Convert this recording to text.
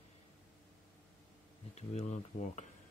It will not work.